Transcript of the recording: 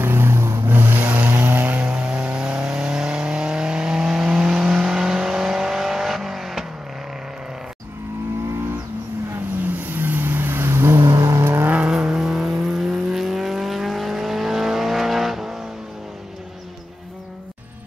(no speech)